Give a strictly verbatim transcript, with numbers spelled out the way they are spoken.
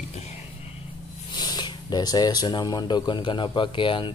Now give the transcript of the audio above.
Da saestuna mondokeun kana pakaian.